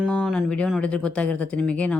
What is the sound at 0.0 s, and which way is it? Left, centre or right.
Speech, centre.